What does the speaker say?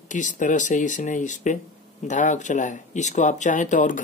किस तरह से इसने इस पे धागा चला है। इसको आप चाहें तो और।